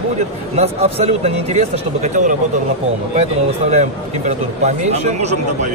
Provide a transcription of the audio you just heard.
Будет. Нас абсолютно не интересно, чтобы котел работал на полную. Поэтому выставляем температуру поменьше. А мы можем добавить?